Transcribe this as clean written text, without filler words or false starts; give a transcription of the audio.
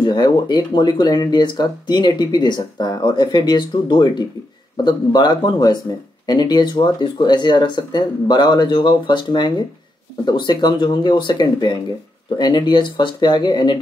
जो है वो एक मॉलिक्यूल NADH का 3 ATP दे सकता है और FADH2 2 ATP। मतलब बड़ा कौन हुआ इसमें, NADH हुआ, तो इसको ऐसे याद रख सकते हैं, बड़ा वाला जो होगा वो फर्स्ट में आएंगे, मतलब उससे कम जो होंगे वो सेकंड पे आएंगे। तो NADH first पे आ गए,